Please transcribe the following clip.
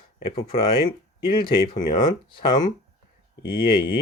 F'1 대입하면 3, 2의 2.